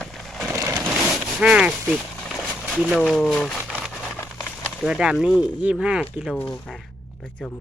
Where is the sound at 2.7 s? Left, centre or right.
Centre.